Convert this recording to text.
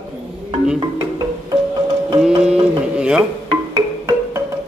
Ya.